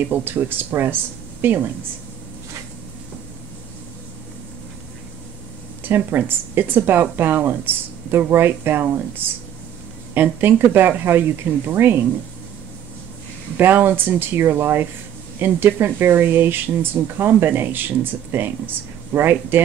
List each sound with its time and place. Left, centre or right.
0.1 s speech: right
5.9 s speech: right
13.6 s speech: right